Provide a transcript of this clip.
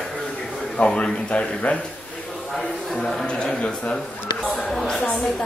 Covering entire event. So introduce yourself. I'm Sahil.